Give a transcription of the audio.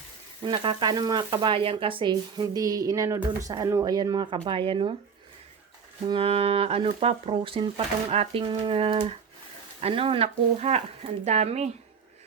Ang nakakaano, mga kabayan, kasi hindi inano doon sa ano, ayan mga kabayan, no. Mga ano pa, frozen pa tong ating ano, nakuha. Ang dami.